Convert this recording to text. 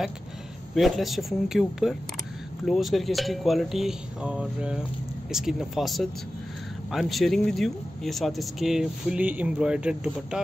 Weightless chiffon के ऊपर close करके इसकी क्वालिटी और इसकी नफासत I am sharing with you. ये साथ इसके फुली एम्ब्रॉयडर्ड दुपट्टा।